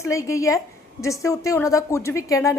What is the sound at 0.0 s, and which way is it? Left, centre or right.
A woman's voice, centre.